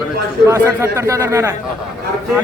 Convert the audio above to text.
65-70च्या दरम्यान आहे.